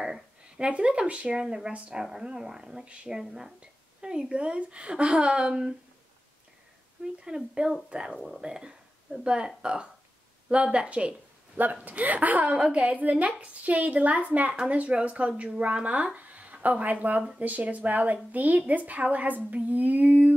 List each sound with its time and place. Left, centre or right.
0.6 s speech: right
7.2 s speech: centre
11.5 s speech: right